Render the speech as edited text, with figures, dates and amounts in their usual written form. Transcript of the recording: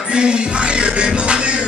Higher than the.